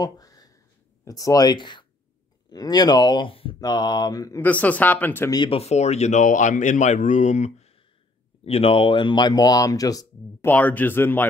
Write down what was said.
It's like, you know, this has happened to me before, you know, I'm in my room, you know, and my mom just barges in my